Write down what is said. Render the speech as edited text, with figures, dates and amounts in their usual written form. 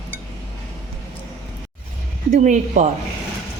2 minute পর।